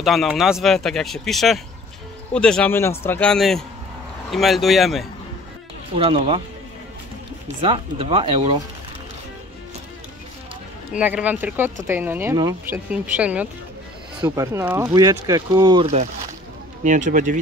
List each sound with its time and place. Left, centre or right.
0.0 s speech: centre
5.9 s speech: centre
7.4 s speech: centre
10.9 s speech: centre; by 17.4 s right